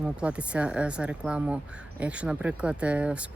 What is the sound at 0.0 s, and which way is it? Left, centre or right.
Speech, centre.